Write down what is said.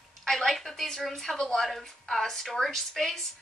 I like that these rooms have a lot of storage space.